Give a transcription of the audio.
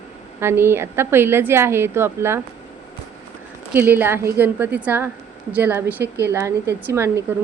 आणि आत्ता पहिलं जे आहे तो आपला केलेला आहे गणपतीचा जलाभिषेक केला आणि त्याची मांडणी करून.